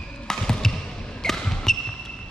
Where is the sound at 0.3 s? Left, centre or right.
Centre.